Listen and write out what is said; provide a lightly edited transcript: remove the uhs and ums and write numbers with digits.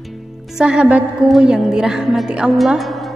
Sahabatku yang dirahmati Allah,